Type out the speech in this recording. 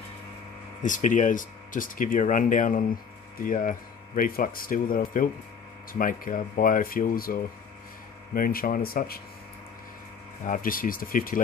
This video is just to give you a rundown on the reflux still that I've built to make biofuels or moonshine as such. I've just used a 50